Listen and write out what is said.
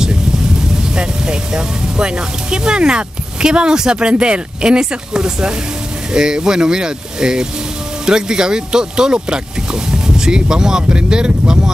Perfecto. Bueno, ¿qué vamos a aprender en esos cursos? Bueno, mira, prácticamente todo lo práctico, ¿sí? Vamos a aprender, vamos